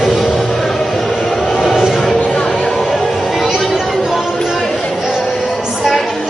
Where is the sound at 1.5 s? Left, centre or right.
Centre.